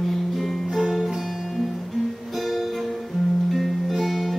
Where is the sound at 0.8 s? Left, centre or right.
Centre.